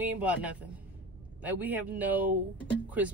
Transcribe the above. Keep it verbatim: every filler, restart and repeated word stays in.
We ain't bought nothing. Like, we have no Christmas.